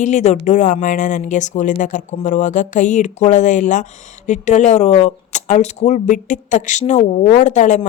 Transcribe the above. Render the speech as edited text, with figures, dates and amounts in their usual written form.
ಇಲ್ಲಿ ದೊಡ್ಡ ರಾಮಾಯಣ ನನಗೆ ಸ್ಕೂಲಿಂದ ಕರ್ಕೊಂಬರುವಾಗ ಕೈ ಹಿಡ್ಕೊಳ್ಳೋದೇ ಇಲ್ಲ. ಲಿಟ್ರಲಿ ಅವಳು ಸ್ಕೂಲ್ ಬಿಟ್ಟಿದ ತಕ್ಷಣ ಓಡ್ತಾಳೆ.